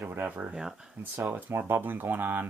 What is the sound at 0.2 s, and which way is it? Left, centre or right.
Speech, right.